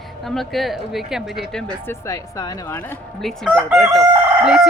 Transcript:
നമ്മൾക്ക് ഉപയോഗിക്കാൻ പറ്റിയ ഏറ്റവും ബെസ്റ്റ് സാധനമാണ് ബ്ലീച്ചിങ് പൗഡർ കേട്ടോ. ബ്ലീച്ചിങ്.